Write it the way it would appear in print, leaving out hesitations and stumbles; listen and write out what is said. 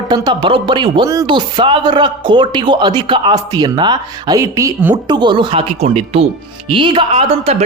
ಅಂತ ಬರೋಬ್ಬರಿ 1,000 ಕೋಟಿಗೂ ಅಧಿಕ ಆಸ್ತಿಯನ್ನ IT ಮುಟ್ಟುಗೋಲು ಹಾಕಿಕೊಂಡಿತ್ತು. ಈಗ ಆದಂತ.